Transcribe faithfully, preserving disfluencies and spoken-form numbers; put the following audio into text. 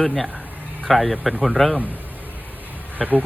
เนี่ย ใครเป็นคนเริ่ม แต่กู